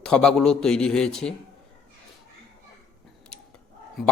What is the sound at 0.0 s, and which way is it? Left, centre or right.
Speech, centre.